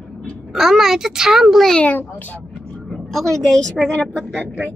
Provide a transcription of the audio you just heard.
Mama, it's a tablet. Okay, guys, we're gonna put that right.